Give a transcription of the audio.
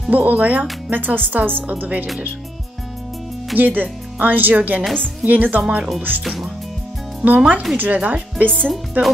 Bu olaya metastaz adı verilir. 7. Anjiyogenez, yeni damar oluşturma. Normal hücreler besin ve